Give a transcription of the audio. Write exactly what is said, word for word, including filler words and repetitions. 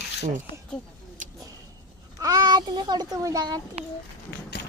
হুম। আ তুমি করো, তুমি দেখাচ্ছি।